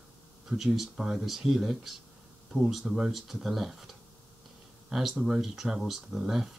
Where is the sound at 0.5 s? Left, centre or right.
Centre.